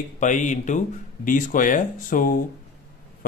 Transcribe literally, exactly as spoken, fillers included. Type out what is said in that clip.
Pi into d square. So